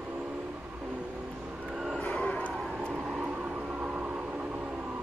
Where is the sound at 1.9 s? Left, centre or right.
Centre.